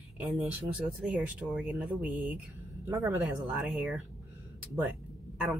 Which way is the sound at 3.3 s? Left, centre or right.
Centre.